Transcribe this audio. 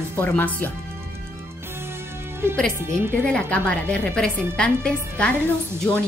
Transformación. El presidente de la Cámara de Representantes, Carlos Johnny.